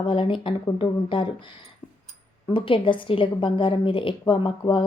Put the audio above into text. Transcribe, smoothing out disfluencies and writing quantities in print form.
కావాలని అనుకుంటూ ఉంటారు. ముఖ్యంగా స్త్రీలకు బంగారం మీద ఎక్కువ మక్కువ.